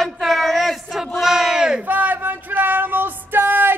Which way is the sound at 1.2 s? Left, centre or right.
Centre.